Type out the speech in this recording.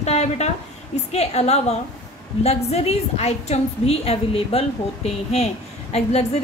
है बेटा। इसके अलावा लग्जरीज आइटम्स भी अवेलेबल होते हैं। लग्जरी।